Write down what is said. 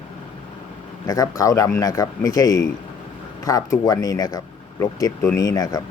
นะครับขาวดำนะครับ ไม่ใช่ ภาพทุกวันนี้นะครับล็อกเก็ตตัวนี้นะครับ